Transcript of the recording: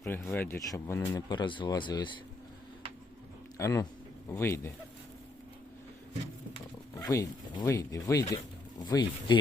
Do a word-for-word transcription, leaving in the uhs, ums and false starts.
Пригледіть, щоб вони не порозлазились. Ану, вийди. Вийди, вийди, вийди, вийди.